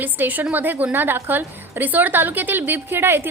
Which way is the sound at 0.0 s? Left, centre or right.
Right.